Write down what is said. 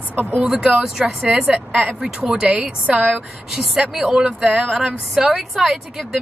Of all the girls' dresses at every tour date. So she sent me all of them and I'm so excited to give them.